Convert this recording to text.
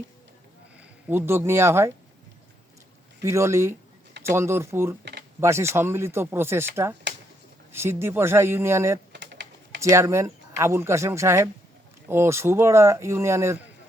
উদ্যোগ নেওয়া হয়। পিরলি চন্দরপুরবাসী সম্মিলিত প্রচেষ্টা, সিদ্ধিপাশা ইউনিয়নের চেয়ারম্যান আবুল কাশেম সাহেব ও সুবড়া ইউনিয়নের